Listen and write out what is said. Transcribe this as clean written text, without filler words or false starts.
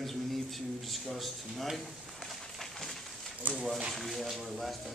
We need to discuss tonight. Otherwise, we have our last